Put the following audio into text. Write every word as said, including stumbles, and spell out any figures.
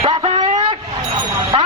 দফা এক।